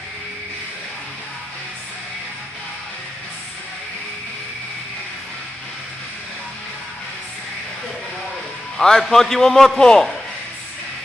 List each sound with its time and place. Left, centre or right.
8.8 s a man's voice: centre